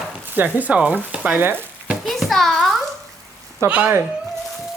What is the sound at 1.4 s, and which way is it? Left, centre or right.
Speech, right.